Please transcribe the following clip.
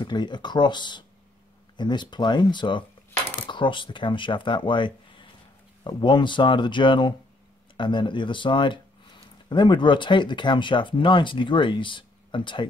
Basically across in this plane, so across the camshaft that way, at one side of the journal and then at the other side. And then we'd rotate the camshaft 90 degrees and take